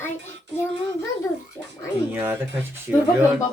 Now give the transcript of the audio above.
Ay, yanında duracağım. Ay. Dünyada kaç kişi Dur bakalım. ölüyor?